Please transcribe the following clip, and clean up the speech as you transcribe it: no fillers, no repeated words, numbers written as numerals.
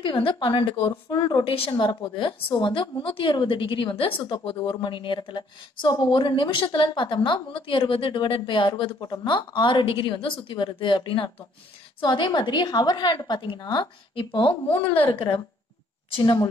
வந்து 12க்கு ஒரு full rotation வரப்போகுது. ஸோ வந்து 360 டிகிரி வந்து சுத்த போகுது ஒரு மணி நேரத்தில். ஸோ அப்போ ஒரு நிமிஷத்துலன்னு பார்த்தோம்னா 360 டிவைடட் பை 60 போட்டோம்னா 6 டிகிரி வந்து சுற்றி வருது அப்படின்னு அர்த்தம். ஸோ அதே மாதிரி ஹவர் ஹேண்ட் பார்த்தீங்கன்னா இப்போ 3ல இருக்கிற சின்ன முள்.